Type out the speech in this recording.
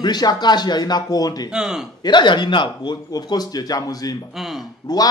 Brisha Cash yalina Conte. Era yalina, of course, kyekyamuzimba.